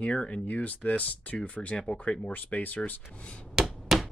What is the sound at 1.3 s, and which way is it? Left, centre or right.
Speech, left.